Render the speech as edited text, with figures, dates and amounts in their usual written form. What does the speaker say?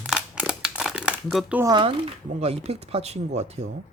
이것 또한 뭔가 effect parts인 것 같아요.